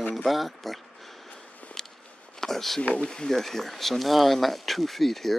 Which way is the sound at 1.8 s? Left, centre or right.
Centre.